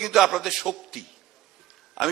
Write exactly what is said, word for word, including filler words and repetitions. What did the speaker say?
কিন্তু আপনাদের শক্তি। আমি।